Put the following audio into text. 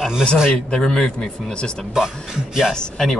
And so they removed me from the system. But yes, anyway.